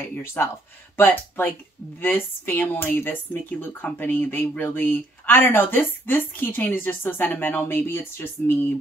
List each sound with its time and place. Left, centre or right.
0.1 s speech: left